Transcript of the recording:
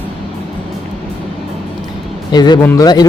এই যে বন্ধুরা।